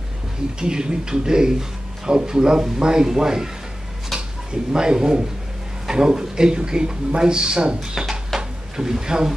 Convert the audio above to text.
He teaches me today how to love my wife in my home and how to educate my sons to become.